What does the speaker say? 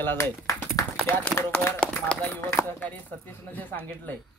केला जाईल. त्याचबरोबर माझा युवक सहकारी सतीशनं जे सांगितलंय.